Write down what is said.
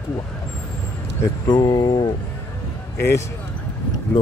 Cuba. Esto es lo